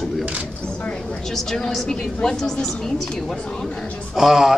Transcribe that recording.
Just generally speaking, what does this mean to you? What an honor.